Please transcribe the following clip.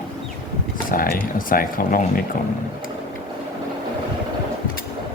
สายเอาสายเข้าร่องนี้ก่อน